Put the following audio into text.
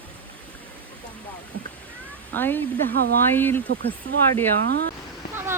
Ay, bir de Hawaii tokası var ya. Tamam.